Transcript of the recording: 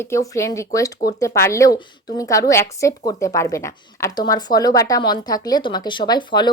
কেউ friend request করতে পারলেও তুমি কারো অ্যাকসেপ্ট করতে পারবে না। আর তোমার follow button on থাকলে তোমাকে সবাই ফলো।